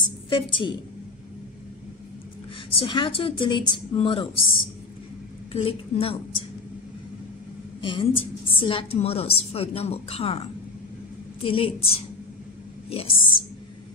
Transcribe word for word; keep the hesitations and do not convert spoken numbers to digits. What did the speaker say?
fifty. So how to delete models? Click Node and select models, for example, car. Delete. Yes.